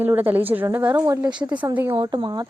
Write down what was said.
തെളിയിച്ചിട്ടുണ്ട്. വെറും 1 ലക്ഷത്തി സംതിങ് വോട്ട് മാത്രം.